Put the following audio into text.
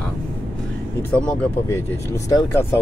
I co mogę powiedzieć? Lusterka są.